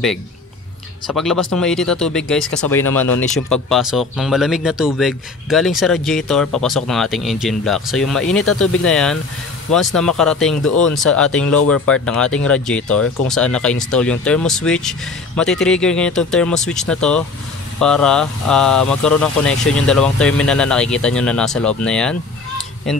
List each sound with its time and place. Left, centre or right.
1.0 s speech: centre
8.5 s speech: left
8.8 s speech: centre
11.4 s speech: left
11.9 s speech: centre